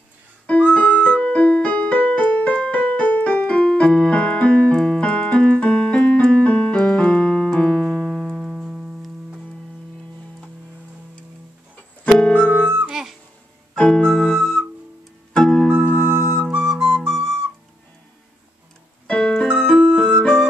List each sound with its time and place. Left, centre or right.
0.5 s music: centre
12.1 s keyboard: centre
12.8 s music: centre
13.7 s piano: centre
15.3 s music: centre
16.1 s music: right
16.5 s flute: centre
16.8 s flute: centre
19.0 s keyboard: centre
19.5 s music: centre
20.0 s keyboard: centre